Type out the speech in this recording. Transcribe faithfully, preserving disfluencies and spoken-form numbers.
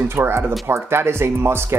Tore out of the park. That is a must-get.